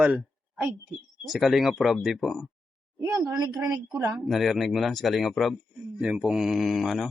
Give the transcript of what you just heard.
Ay, di. Si Kalingap Rab, di po. Yun, rinig-rinig ko lang. Naririnig mo lang si Kalingap Rab. Yung pong ano,